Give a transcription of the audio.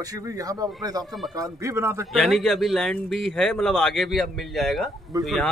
भी यहाँ पे आप अपने हिसाब से मकान भी बना सकते हैं, यानी कि अभी लैंड भी है, मतलब आगे भी अब मिल जाएगा। तो यहाँ।